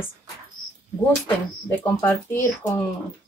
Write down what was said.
Gusten de compartir con